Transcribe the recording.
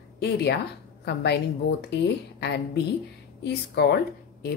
Area combining both A and B is called a